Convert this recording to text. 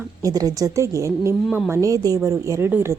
ಇದರ ಜೊತೆಗೆ ನಿಮ್ಮ ಮನೆ ದೇವರು ಎರಡು ಇರುತ್ತೆ.